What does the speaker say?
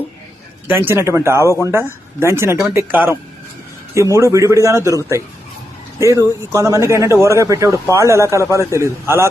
దంచినటువంటి ఆవగుండ, దంచినటువంటి కారం, ఈ మూడు విడివిడిగానే దొరుకుతాయి. లేదు, కొంతమందికి ఏంటంటే ఊరగాయ పెట్టేప్పుడు పాలు ఎలా కలపాలో తెలియదు. అలా.